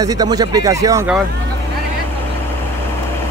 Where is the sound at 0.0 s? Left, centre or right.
Centre.